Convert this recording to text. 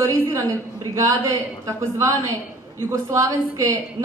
Motorizirane brigade takozvane Jugoslavenske.